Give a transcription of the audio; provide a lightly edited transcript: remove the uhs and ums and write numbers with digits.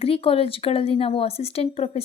Degree ಕಾಲೇಜ್ಗಳಲ್ಲಿ ನಾವು assistant professor.